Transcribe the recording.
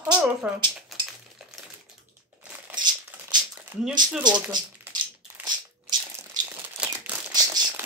Хорошая. Не в сиропе.